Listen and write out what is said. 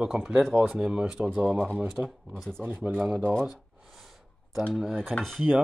Komplett rausnehmen möchte und sauber machen möchte, was jetzt auch nicht mehr lange dauert, dann kann ich hier